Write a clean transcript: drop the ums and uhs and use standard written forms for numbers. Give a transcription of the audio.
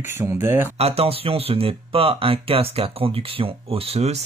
D'air. Attention, ce n'est pas un casque à conduction osseuse.